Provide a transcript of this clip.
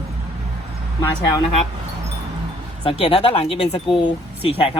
Marshall นะครับ สังเกตนะด้านหลังจะเป็นสกรูสี่แฉก